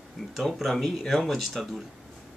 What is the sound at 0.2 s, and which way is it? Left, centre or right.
Speech, centre.